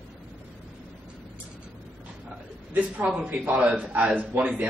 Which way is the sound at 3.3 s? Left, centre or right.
Right.